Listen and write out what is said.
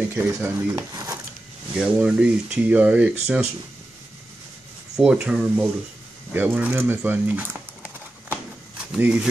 In case I need them. Got one of these TRX sensors, 4-turn motors. Got one of them if I need. These.